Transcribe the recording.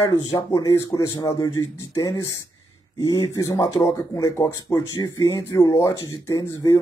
Carlos, japonês colecionador de tênis, e fiz uma troca com o Le Coq Sportif e entre o lote de tênis veio